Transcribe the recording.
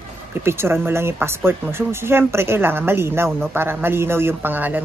Pipicturan mo lang yung passport mo. So, syempre, kailangan malinaw, no? Para malinaw yung pangalan.